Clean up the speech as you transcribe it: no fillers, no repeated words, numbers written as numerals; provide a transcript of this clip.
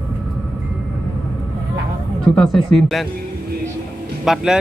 Chúng ta sẽ xin lên, bật lên.